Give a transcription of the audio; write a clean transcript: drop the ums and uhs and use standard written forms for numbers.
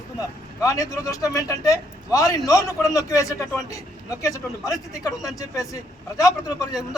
కానీ దురదృష్టం ఏంటంటే వారి నోరును కూడా నొక్కేసేటటువంటి పరిస్థితి ఇక్కడ ఉందని చెప్పేసి ప్రజాప్రతినిధుల.